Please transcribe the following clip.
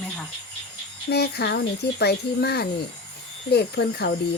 ไหมคะ แม่ขาวนี่ที่ไปที่มานี่ เลขเพิ่นเขาดี